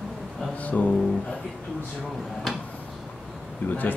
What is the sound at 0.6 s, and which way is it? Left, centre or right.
Speech, left.